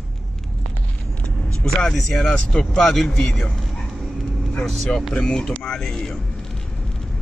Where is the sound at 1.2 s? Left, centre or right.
Left.